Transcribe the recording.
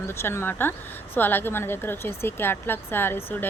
పొందొచ్చు అనమాట. సో అలాగే మన దగ్గర వచ్చేసి క్యాట్లాగ్ శారీస్,